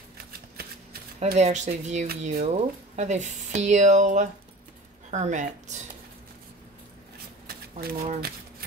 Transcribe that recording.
How do they actually view you? How do they feel? Hermit. One more.